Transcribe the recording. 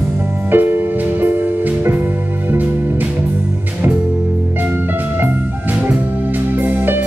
(no speech)